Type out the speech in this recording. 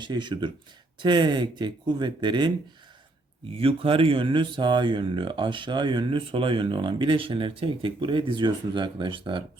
Şey şudur. Tek tek kuvvetlerin yukarı yönlü, sağa yönlü, aşağı yönlü, sola yönlü olan bileşenleri tek tek buraya diziyorsunuz arkadaşlar.